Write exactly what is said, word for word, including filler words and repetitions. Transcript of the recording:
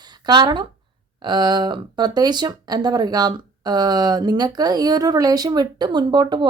കാരണം പ്രത്യേകിച്ചും എന്താ പറയുക, നിങ്ങൾക്ക് ഈ ഒരു റിലേഷൻ വിട്ട് മുൻപോട്ട് പോകാൻ.